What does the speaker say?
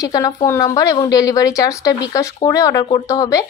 ঠিকানা, phone number এবং delivery চার্জটা বিকাশ করে অর্ডার করতে হবে।